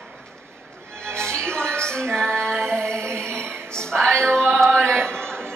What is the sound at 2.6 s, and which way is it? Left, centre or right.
Music, right.